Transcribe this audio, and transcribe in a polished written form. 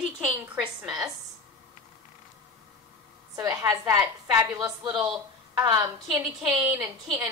Cane Christmas. So it has that fabulous little candy cane and